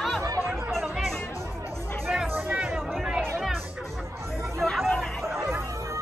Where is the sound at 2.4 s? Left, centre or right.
Centre.